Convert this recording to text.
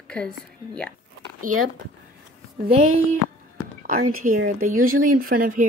Because, yeah. Yep. They aren't here. They're usually in front of here.